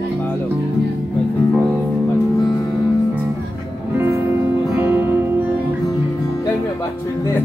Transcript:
Follow. Tell me about your day.